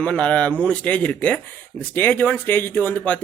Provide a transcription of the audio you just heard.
இந்த மாதிரி 3 ஸ்டேஜ் இருக்குது. இந்த ஸ்டேஜ் 1 ஸ்டேஜ் 2 வந்து.